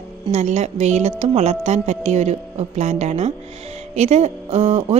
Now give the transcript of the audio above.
നല്ല വെയിലത്തും വളർത്താൻ പറ്റിയൊരു പ്ലാന്റാണ് ഇത്. ഒരു.